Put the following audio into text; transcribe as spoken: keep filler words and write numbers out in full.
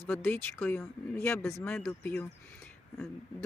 Водичкою. Я без меду п'ю.